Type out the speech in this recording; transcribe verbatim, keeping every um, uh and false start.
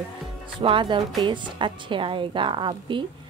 स्वाद और टेस्ट अच्छे आएगा। आप भी।